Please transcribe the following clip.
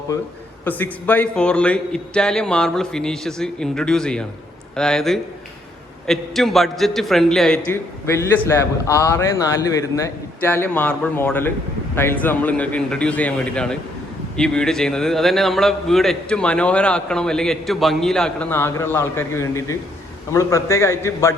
ഇപ്പോൾ 6x4-ൽ Italian marble finishes introduce ചെയ്യാണ്. അതായത് ഏറ്റവും ബഡ്ജറ്റ് ഫ്രണ്ട്ലി ആയിട്ട് വലിയ സ്ലാബ് 6x4 വരുന്ന Italian marble model tiles നമ്മൾ നിങ്ങൾക്ക് ഇൻട്രൊഡ്യൂസ് ചെയ്യാൻ വേണ്ടിയിട്ടാണ് ഈ വീട് ചെയ്യുന്നത്. അതന്നെ നമ്മളെ വീട് ഏറ്റവും മനോഹരമാക്കണം അല്ലെങ്കിൽ ഏറ്റവും ഭംഗിയിലാക്കണം എന്ന് ആഗ്രഹമുള്ള ആൾക്കാർക്ക് വേണ്ടിയിട്ട് നമ്മൾ പ്രത്യേകമായിട്ട്.